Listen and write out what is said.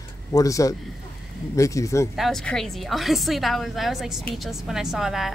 What does that make you think? That was crazy. Honestly, I was like speechless when I saw that.